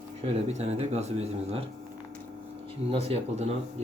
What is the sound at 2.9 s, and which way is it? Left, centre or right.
Speech, right.